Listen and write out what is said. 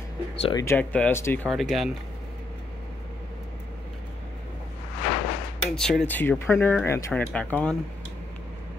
So eject the SD card again. Insert it to your printer and turn it back on.